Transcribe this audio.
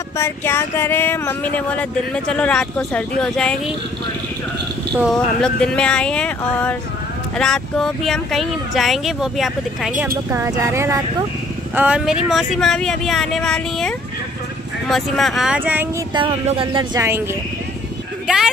पर क्या करें, मम्मी ने बोला दिन में चलो, रात को सर्दी हो जाएगी, तो हम लोग दिन में आए हैं। और रात को भी हम कहीं जाएंगे, वो भी आपको दिखाएंगे हम लोग कहाँ जा रहे हैं रात को। और मेरी मौसी माँ भी अभी आने वाली हैं, मौसी माँ आ जाएंगी तब हम लोग अंदर जाएंगे। गाइस।